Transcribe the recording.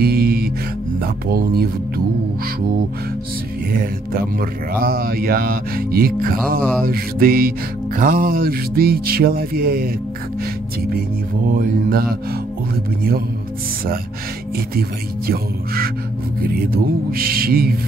Наполнив душу светом рая, и каждый, каждый человек тебе невольно улыбнется, и ты войдешь в грядущий.